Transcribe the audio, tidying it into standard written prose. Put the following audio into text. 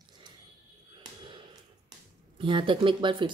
यहाँ तक मैं एक बार फिर।